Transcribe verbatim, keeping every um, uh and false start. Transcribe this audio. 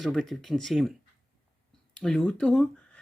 Зробити в кінці лютого.